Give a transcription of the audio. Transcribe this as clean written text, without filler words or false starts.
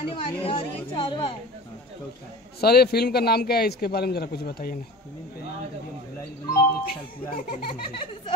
आने वाली है और ये चारवा है। चौथा। सर, ये फिल्म का नाम क्या है, इसके बारे में ज़रा कुछ बताइए ना। फिल्म के नाम देखिए, हम भुलाइल बनी, एक साल पुरान फिल्म है।